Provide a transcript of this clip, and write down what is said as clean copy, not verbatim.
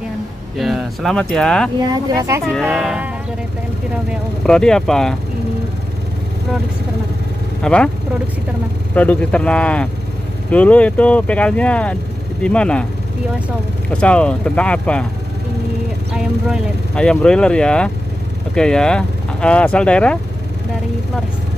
Ya, selamat ya. Ya, terima kasih. Ya. Margareta Elvira WO. Prodi apa? Ini produksi ternak. Apa? Produksi ternak. Produksi ternak. Dulu itu PKL-nya di mana? Di Oesao. Oesao, tentang apa? Ini ayam broiler. Ayam broiler ya. Oke ya. Asal daerah? Dari Flores.